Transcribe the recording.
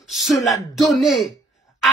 Se la donner.